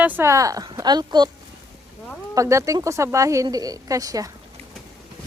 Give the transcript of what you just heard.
Sa Alcot. Pagdating ko sa bahay, hindi kasya.